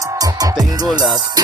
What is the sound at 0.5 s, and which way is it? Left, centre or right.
Music, right.